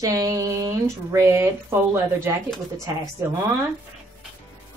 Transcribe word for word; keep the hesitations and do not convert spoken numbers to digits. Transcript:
Exchange red faux leather jacket with the tag still on.